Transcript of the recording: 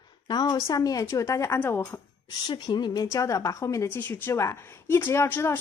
然后下面就大家按照我视频里面教的，把后面的继续织完，一直要织到。